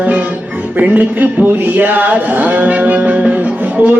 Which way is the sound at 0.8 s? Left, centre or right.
Right.